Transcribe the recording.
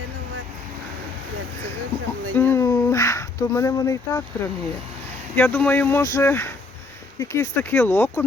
Як це випрямлення? То в мене вони і так прямі. Я думаю, може, якийсь такий локон.